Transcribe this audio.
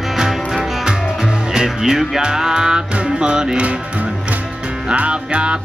If you got the money, honey, I've got.